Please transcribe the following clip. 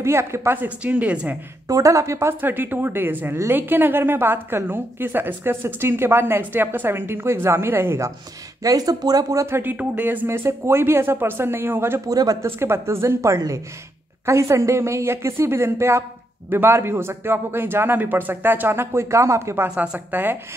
भी आपके पास 16 डेज हैं, टोटल आपके पास 32 डेज हैं। लेकिन अगर मैं बात कर लूँ कि इसका 16 के बाद नेक्स्ट डे आपका 17 को एग्जाम ही रहेगा गाइस, तो पूरा पूरा 32 डेज में से कोई भी ऐसा पर्सन नहीं होगा जो पूरे 32 के 32 दिन पढ़ ले। कहीं संडे में या किसी भी दिन पे आप बीमार भी हो सकते हो, आपको कहीं जाना भी पड़ सकता है, अचानक कोई काम आपके पास आ सकता है।